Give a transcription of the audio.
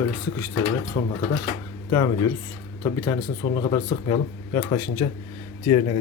Böyle sıkıştırarak sonuna kadar devam ediyoruz. Tabi bir tanesini sonuna kadar sıkmayalım. Yaklaşınca diğerine.